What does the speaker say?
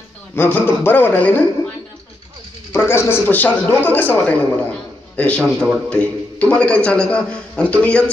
मग फक्त बरं वाटायला ना? प्रकाश नसेल पण शांत डोकं कसं वाटायला मला? ए शांत वाटतंय. तुम्हाला काही झालं का? आणि तुम्ही याच.